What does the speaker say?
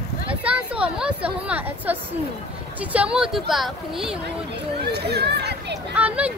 Ɛsan nso wɔ Mose nhoma a ɛtɔ so num, kyekyɛmu 11 ne yiyi mu 18. Ano.